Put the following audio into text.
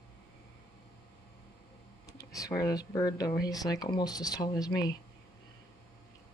I swear this bird though, he's like almost as tall as me.